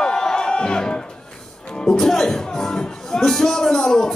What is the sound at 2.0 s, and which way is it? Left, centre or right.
Music, centre.